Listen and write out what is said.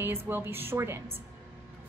Will be shortened.